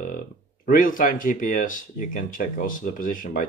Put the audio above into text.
Real-time GPS. You can check also the position by